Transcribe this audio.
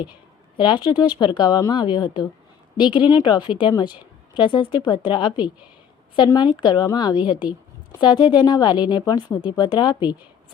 રાષ્ટ્રધ્વજ ફરકાવવામાં આવ્યો હતો. દીકરીને ટ્રોફી તેમજ પ્રશસ્તિપત્ર આપી સન્માનિત કરવામાં આવી હતી. સાથે તેના વાલીને પણ સ્મૃતિપત્ર આપી.